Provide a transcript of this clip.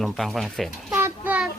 นมปังฝรั่งเศส